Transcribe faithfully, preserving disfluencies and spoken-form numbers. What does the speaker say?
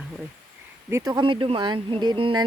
Dito kami dumaan, hindi na.